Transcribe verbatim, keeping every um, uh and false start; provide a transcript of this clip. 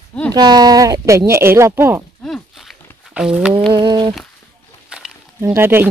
Cái để nhẹ là bỏ. Ừ. Cái để.